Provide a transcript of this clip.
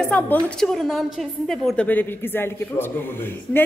Balıkçı barınağının içerisinde burada böyle bir güzellik yapılmış. Şu anda buradayız.